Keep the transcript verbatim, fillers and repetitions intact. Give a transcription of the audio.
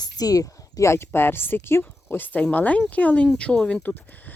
Ці п'ять персиків. Ось цей маленький, але нічого, він тут.